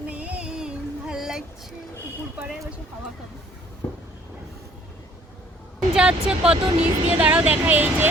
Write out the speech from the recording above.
ভাল লাগছে, পুকুর পাড়ে বসে হাওয়া খাবো। যাচ্ছে কত নিচ দিয়ে, দাঁড়াও দেখাই। এই যে।